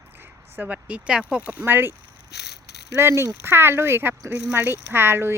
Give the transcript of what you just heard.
สวัสดีจ้าพบกับมาลิ เลิร์นนิ่งพาลุยครับมาลิพาลุย